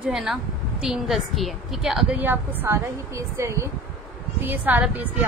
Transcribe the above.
जो है ना 3 गज की है, ठीक है। अगर ये आपको सारा ही पीस चाहिए तो ये सारा पीस भी।